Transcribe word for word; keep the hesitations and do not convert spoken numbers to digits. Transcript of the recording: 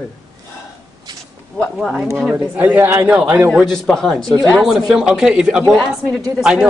What, well, I'm kind of busy. I, yeah, I know, I know, we're just behind. So if you don't want to film, okay, if, well, You asked me to do this. I know.